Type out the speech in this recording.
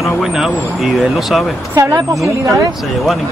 A Guaynabo y él lo sabe. Se habla de posibilidades. Se llevó a ningún.